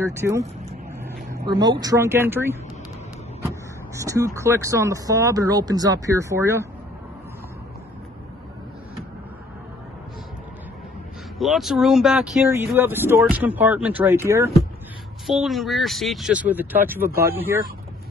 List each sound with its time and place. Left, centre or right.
0.0 s speech: centre
11.3 s speech: centre